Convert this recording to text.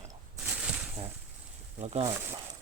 นะแล้วก็